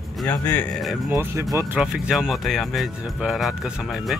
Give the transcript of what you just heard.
यहाँ पे मोस्टली बहुत ट्रैफिक जाम होता है यहाँ पे जब रात का समय में।